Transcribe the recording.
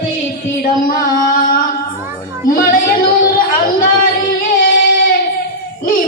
தீர்த்திடம்மா மலையனூர் அங்காளியே, நீ.